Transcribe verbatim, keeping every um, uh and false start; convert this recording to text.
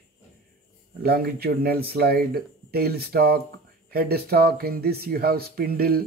Longitudinal slide, tailstock, headstock. In this you have spindle.